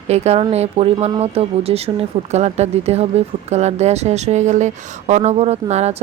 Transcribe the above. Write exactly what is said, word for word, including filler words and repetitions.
এই কারণে পরিমাণ মতো বুঝে শুনে ফুড কালারটা দিতে হবে। ফুড কালার দেওয়া শেষ হয়ে গেলে অনবরত নাড়া।